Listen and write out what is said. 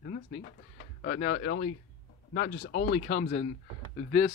Isn't this neat? Now, it only, not just only comes in this